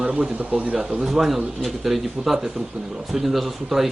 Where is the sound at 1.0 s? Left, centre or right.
Centre.